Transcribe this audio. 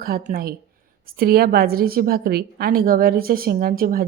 खात नाही. स्त्रिया बाजरीची भाकरी आणि गवारीच्या शेंगांची भाजी.